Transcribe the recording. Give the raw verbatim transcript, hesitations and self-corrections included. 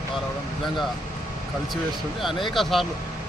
పాలవడం నిజంగా కలిసివేస్తుంది. అనేక సార్లు.